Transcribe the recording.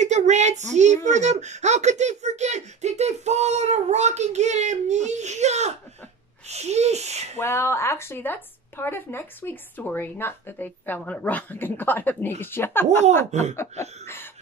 The Red Sea for them? How could they forget? Did they fall on a rock and get amnesia? Sheesh. Well, actually, that's part of next week's story. Not that they fell on a rock and got amnesia. Whoa.